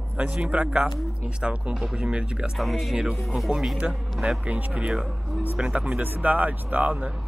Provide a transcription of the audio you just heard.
Antes de vir pra cá, a gente tava com um pouco de medo de gastar muito dinheiro com comida, né? Porque a gente queria experimentar comida da cidade e tal, né?